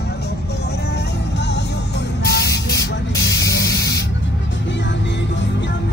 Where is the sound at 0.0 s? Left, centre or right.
Left.